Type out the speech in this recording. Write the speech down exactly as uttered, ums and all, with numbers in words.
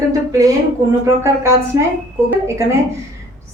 কিন্তু প্লেন, কোনো প্রকার কাজ নাই। খুব এখানে।